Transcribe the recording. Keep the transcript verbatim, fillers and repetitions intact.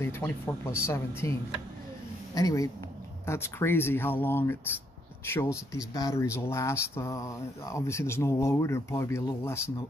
twenty-four plus seventeen. Anyway, that's crazy how long it's, it shows that these batteries will last. Uh, obviously, there's no load. It'll probably be a little less than the,